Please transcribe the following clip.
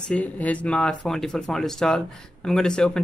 See, here's my phone default font install. I'm going to say open.